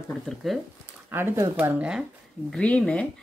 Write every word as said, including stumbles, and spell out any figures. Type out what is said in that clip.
கொடுத்துருக்கு. அடுத்தது பாருங்கள், க்ரீனு.